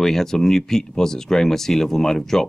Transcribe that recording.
We had sort of new peat deposits growing where sea level might have dropped.